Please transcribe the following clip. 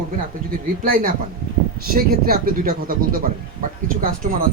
করবেন, আপনি যদি রিপ্লাই না পান সেক্ষেত্রে আপনি দুইটা কথা বলতে পারেন। বাট কিছু কাস্টমার আছে।